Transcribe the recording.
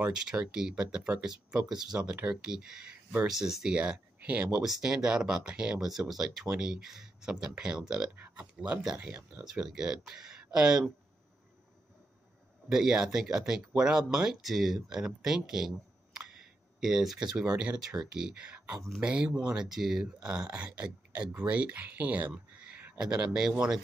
Large turkey, but the focus was on the turkey versus the ham. What would stand out about the ham was it was like 20 something pounds of it. I love that ham. That was really good. But yeah, I think what I might do, and I'm thinking, is because we've already had a turkey, I may want to do a great ham, and then I may want to